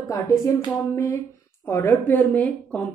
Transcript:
Cartesian form में, ordered pair में।